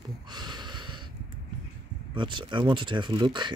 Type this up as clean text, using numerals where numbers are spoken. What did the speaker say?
But I wanted to have a look.